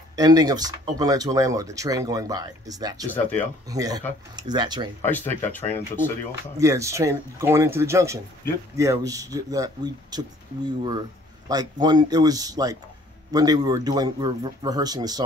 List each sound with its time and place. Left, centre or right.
0.1 s speech: centre
3.1 s speech: centre
3.6 s speech: centre
5.0 s speech: centre
6.6 s speech: centre
11.4 s speech: centre